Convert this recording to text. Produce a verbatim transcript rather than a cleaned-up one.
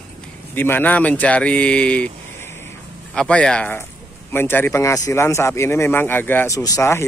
Di mana mencari apa ya, mencari penghasilan saat ini memang agak susah.